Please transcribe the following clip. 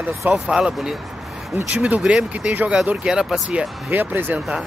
Só fala bonito. Um time do Grêmio que tem jogador que era pra se reapresentar.